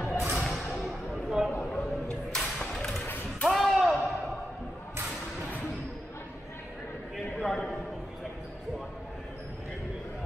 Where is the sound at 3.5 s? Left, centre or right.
Centre.